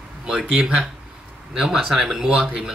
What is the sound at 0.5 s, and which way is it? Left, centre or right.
Speech, right.